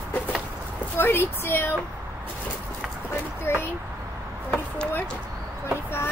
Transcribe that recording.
42, 43, 44, 45.